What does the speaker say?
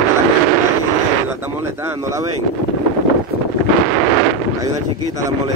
La está molestando, ¿la ven? Hay una chiquita la molestando.